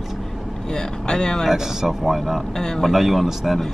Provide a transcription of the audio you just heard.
Yeah, I didn't like that. Ask yourself why not. But now you understand it.